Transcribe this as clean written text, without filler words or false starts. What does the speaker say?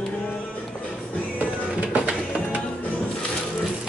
(no speech)